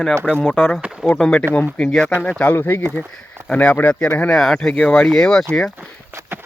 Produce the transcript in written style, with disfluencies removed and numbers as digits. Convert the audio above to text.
અને આપણે મોટર ઓટોમેટિકમાં મૂકીને ગયા હતા ને ચાલુ થઈ ગઈ છે. અને આપણે અત્યારે છે ને 8 વાગે વાળી આવ્યા છીએ.